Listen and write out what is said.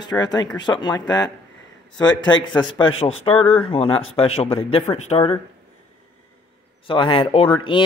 I think, or something like that. So it takes a special starter. Well, not special, but a different starter. So I had ordered in.